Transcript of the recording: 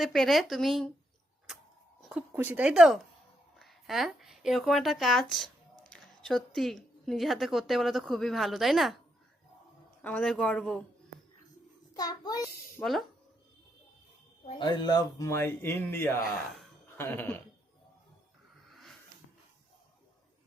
পেরে তুমি খুব খুশি, তাই তো? হ্যাঁ, এরকম একটা কাজ সত্যি নিজে হাতে করতে পারলে তো খুবই ভালো, তাই না? আমাদের গর্ব। বলো। I love my India.